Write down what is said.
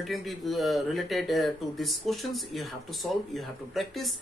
Related to these questions you have to solve, you have to practice.